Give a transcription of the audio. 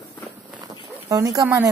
La única manera.